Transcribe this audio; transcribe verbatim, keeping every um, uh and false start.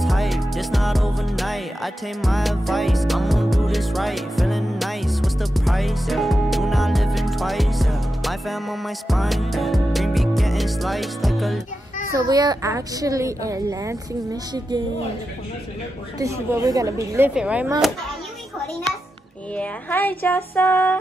Hype, this not overnight. I take my advice, I'm gonna do this right. Feeling nice, what's the price? Yeah. Do not living twice. Yeah. My fam on my spine. Yeah. Green be getting sliced like a. So we are actually in Lansing, Michigan. This is where we're gonna be living, right, Mom? Are you recording us? Yeah. Hi, Jessa.